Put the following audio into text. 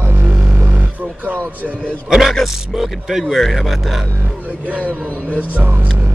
I'm not gonna smoke in February. How about that?